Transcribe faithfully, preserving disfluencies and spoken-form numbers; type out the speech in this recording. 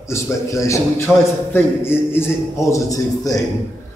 The speculation. We try to think, is it a positive thing?